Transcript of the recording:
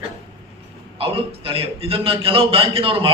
ಅವರು ಸ್ಥಳೀಯ. ಇದನ್ನ ಕೆಲವು ಬ್ಯಾಂಕಿನವರು.